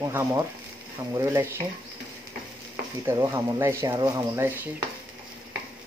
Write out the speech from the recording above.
Hamor, ham goríbolla aiccí. Ítaró hamolla aiccí, añáro hamolla aiccí.